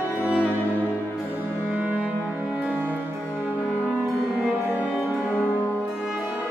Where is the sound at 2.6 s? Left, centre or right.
Right.